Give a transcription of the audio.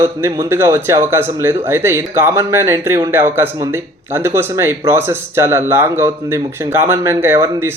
అవుతుంది, ముందుగా వచ్చే అవకాశం లేదు. అయితే common man entry ఉండే అవకాశం ఉంది. అందుకోసమే ఈ ప్రాసెస్ చాలా లాంగ్ అవుతుంది. ముఖ్యంగా కామన్ మ్యాన్గా ఎవరిని